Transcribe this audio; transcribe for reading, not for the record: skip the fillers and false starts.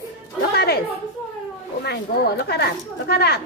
Look at this. Oh my God, look at that. Look at that.